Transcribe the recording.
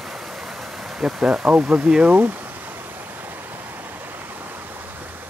Get the overview.